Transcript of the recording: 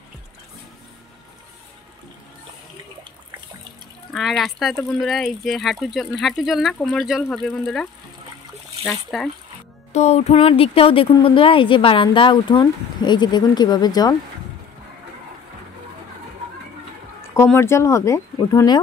আর রাস্তায় তো বন্ধুরা এই যে হাঁটু জল, হাঁটু জল না কোমর জল হবে বন্ধুরা রাস্তায়। তো উঠোনের দিকটাও দেখুন বন্ধুরা, এই যে বারান্দা উঠোন, এই যে দেখুন কিভাবে জল, কোমর জল হবে উঠোনেও।